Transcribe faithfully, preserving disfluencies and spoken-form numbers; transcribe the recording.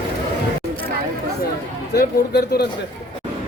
चल, फोन करतो नंतर.